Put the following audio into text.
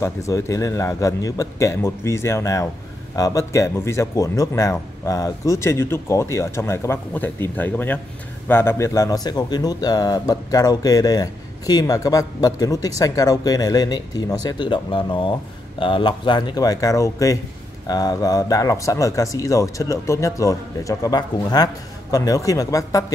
Toàn thế giới, thế nên là gần như bất kể một video nào, bất kể một video của nước nào, cứ trên YouTube có thì ở trong này các bác cũng có thể tìm thấy các bác nhé. Và đặc biệt là nó sẽ có cái nút bật karaoke đây này. Khi mà các bác bật cái nút tích xanh karaoke này lên ý, thì nó sẽ tự động là nó lọc ra những cái bài karaoke đã lọc sẵn lời ca sĩ rồi, chất lượng tốt nhất rồi để cho các bác cùng hát. Còn nếu khi mà các bác tắt cái